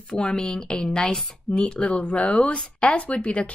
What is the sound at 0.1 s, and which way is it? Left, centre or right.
Speech, left.